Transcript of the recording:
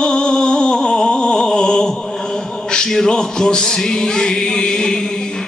široko si.